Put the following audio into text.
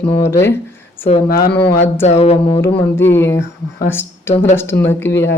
ನೋಡ್ರಿ. ಸೊ ನಾನು, ಅಜ್ಜ, ಅವ್ವ ಮೂರು ಮಂದಿ ಅಷ್ಟಂದ್ರೆ ಅಷ್ಟು ನಕ್ವಿ.